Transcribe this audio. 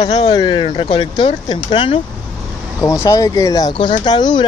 Pasado el recolector temprano, como sabe que la cosa está dura.